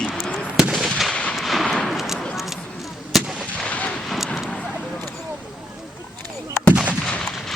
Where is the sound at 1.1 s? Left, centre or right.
Centre.